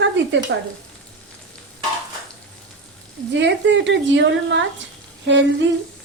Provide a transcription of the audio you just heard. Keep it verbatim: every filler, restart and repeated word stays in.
দিতে পারো। যেহেতু এটা জিওল মাছ, হেলদি।